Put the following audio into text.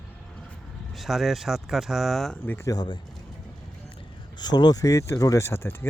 7.5 কাঠা বিক্রি হবে, 16 ফিট রোডের সাথে, ঠিক।